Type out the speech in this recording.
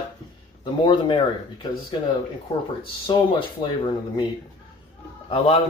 The more the merrier, because it's going to incorporate so much flavor into the meat. A lot of